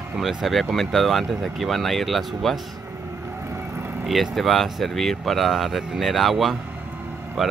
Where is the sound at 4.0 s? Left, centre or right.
Centre.